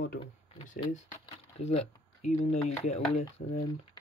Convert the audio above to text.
Model this is, because look, even though you get all this and then.